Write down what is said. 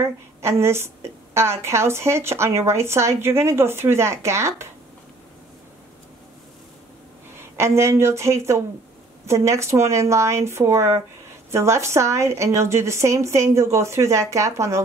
And this cow's hitch on your right side, you're going to go through that gap, and then you'll take the next one in line for the left side, and you'll do the same thing. You'll go through that gap on the